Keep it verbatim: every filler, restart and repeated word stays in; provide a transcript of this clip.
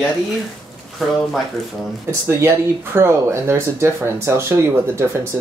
Yeti Pro microphone. It's the Yeti Pro, and there's a difference. I'll show you what the difference is.